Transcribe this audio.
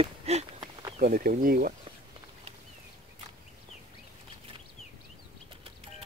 Con này thiếu nhi quá.